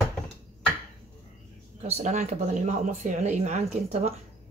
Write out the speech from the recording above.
Kaas dhanaanka badan ilmaha uma fiicno iyo macaanka intaba.